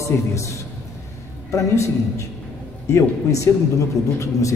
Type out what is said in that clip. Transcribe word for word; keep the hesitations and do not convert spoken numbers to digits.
Serviços. Para mim é o seguinte, eu, conhecendo do meu produto, do meu